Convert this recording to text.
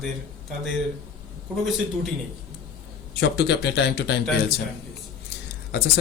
তাদের কোনো কিছু ত্রুটি নেই। সবটুকু আপনি time to time পেয়েছেন। আচ্ছা স্যার।